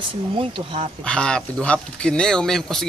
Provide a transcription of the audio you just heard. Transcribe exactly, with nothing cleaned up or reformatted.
Muito rápido. Rápido, rápido, porque nem eu mesmo consegui.